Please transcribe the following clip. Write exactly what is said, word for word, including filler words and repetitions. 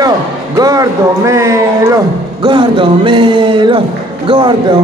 Gordo Melo, Gordo Melo, Gordo.